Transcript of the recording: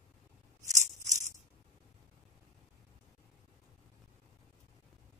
(no speech)